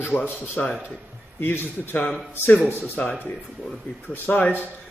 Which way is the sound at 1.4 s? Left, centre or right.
Left.